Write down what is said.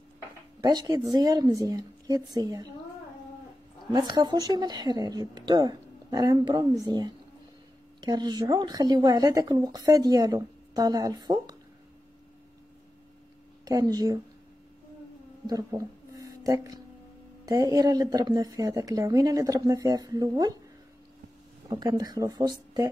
باش كيتزير مزيان، كيتزير، ما تخافوش من الحرير، جبدوه راه مبروم مزيان. كنرجعو نخليوه على داك الوقفة ديالو طالع الفوق، كنجيو نضربو في داك الدائرة اللي ضربنا فيها، داك العوينة اللي ضربنا فيها في الأول، وكندخلو في وسط.